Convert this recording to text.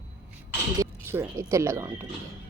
ఇది చూడండి, తెల్లగా ఉంటుంది.